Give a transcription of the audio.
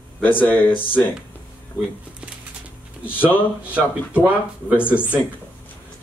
Vèsè 5. Wi. Jan chapit 3, vèsè 5.